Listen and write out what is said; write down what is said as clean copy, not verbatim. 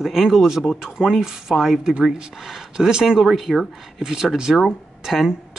The angle is about 25 degrees. So this angle right here, if you start at 0, 10,